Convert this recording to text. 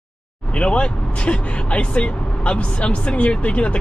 You know what? I say I'm sitting here thinking that the